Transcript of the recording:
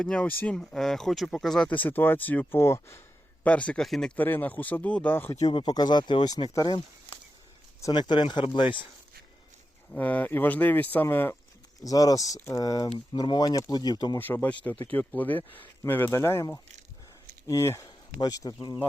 Дня усім. Хочу показати ситуацію по персиках і нектаринах у саду. Да. Хотів би показати ось нектарин. Це нектарин Харблейс. І важливість саме зараз нормування плодів, тому що, бачите, отакі от плоди ми видаляємо. І бачите, у нас